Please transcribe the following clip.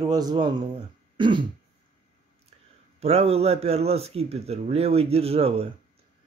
Первозванного. В правой лапе орла скипетр, в левой держава.